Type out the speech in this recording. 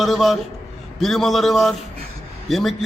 Var, primaları var, yemekli.